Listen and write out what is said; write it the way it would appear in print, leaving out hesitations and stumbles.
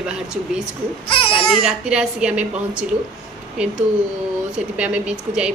ବାହାରିଛୁ ବିଚ୍କୁ। କାଲି ରାତିରେ ଆସିକି ଆମେ ପହଞ୍ଚିଲୁ, କିନ୍ତୁ ସେଥିପାଇଁ ଆମେ ବିଚ୍କୁ ଯାଇ।